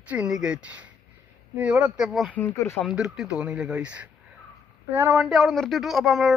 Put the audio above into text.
ഇനി കയറ്റി. ഇനി ഇവിടെ എത്തിയപ്പോൾ എനിക്കൊരു സംതൃപ്തി തോന്നിയില്ല ഗൈസ്. അപ്പോൾ ഞാൻ വണ്ടി അവിടെ നിർത്തിയിട്ടു. അപ്പോൾ നമ്മൾ.